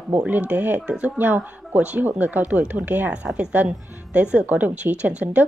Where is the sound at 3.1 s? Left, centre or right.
Centre.